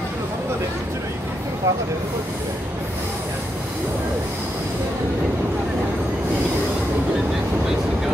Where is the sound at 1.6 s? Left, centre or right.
Right.